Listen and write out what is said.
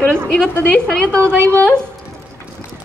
よかったです。ありがとうございます。